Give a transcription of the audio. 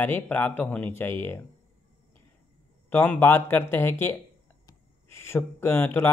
प्राप्त होनी चाहिए। तो हम बात करते हैं कि तुला।